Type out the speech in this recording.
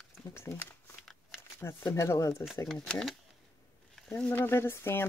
Oopsie. That's the middle of the signature. Then a little bit of stamp.